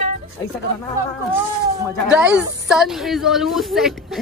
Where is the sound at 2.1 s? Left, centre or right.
Centre.